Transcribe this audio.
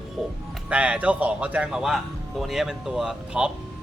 6 แต่เจ้าของเขาแจ้งมาว่าตัวนี้เป็นตัวท็อป